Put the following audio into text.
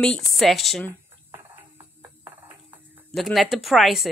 Meat section, looking at the prices.